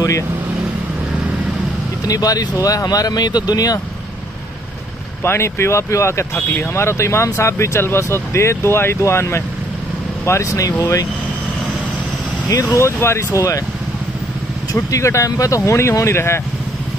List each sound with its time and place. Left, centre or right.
2.0 s speech: left
5.2 s speech: left
12.7 s speech: left
14.8 s speech: left